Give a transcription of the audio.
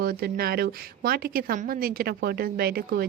బోతున్నారు. వాటికి సంబంధించిన ఫొటోస్ బయటకు.